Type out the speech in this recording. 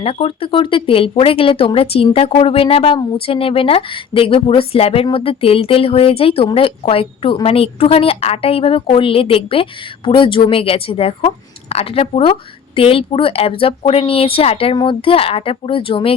রান্না করতে করতে তেল পড়ে গেলে তোমরা চিন্তা করবে না বা মুছে নেবে না, দেখবে পুরো স্ল্যাবের মধ্যে তেল তেল হয়ে যায়। তোমরা কয়েকটু মানে একটুখানি আটা এইভাবে করলে দেখবে পুরো জমে গেছে। দেখো আটাটা পুরো তেল পুরো অ্যাবজর্ব করে নিয়েছে আটার মধ্যে, আটা পুরো জমে।